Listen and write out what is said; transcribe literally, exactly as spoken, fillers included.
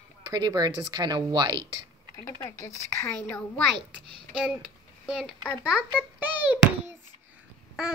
Pretty Birds is kind of white. Pretty Birds is kind of white. And and about the babies.